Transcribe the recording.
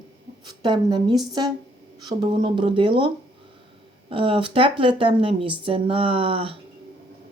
В темне місце, щоб воно бродило. В тепле темне місце на.